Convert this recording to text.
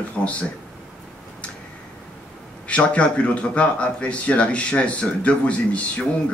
Français. Chacun a pu d'autre part apprécier la richesse de vos émissions.